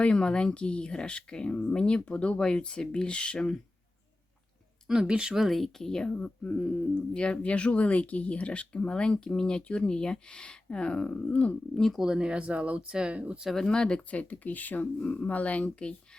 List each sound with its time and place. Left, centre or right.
0.0 s speech: centre
4.9 s speech: centre
5.4 s speech: centre; by 11.5 s left
11.9 s speech: centre
13.7 s speech: centre
14.1 s speech: left